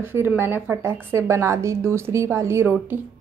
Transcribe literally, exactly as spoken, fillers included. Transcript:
फिर मैंने फटाक से बना दी दूसरी वाली रोटी।